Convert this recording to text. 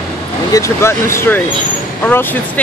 And get your butt in the street. Or else you'd stand.